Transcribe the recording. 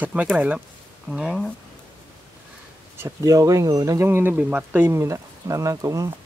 Xịt mấy cái này lắm, ngán lắm. Xịt vô cái người nó giống như nó bị mệt tim vậy đó, nên nó cũng.